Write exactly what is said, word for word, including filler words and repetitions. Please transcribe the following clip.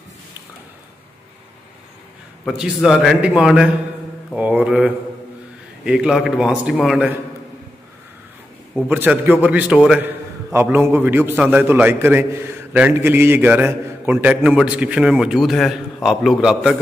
पच्चीस हज़ार rent demand है और एक लाख एडवांस डिमांड है। ऊपर छत के ऊपर भी स्टोर है। आप लोगों को वीडियो पसंद आए तो लाइक करें। रेंट के लिए ये घर है। Contact number description में मौजूद है, आप लोग राब्ता।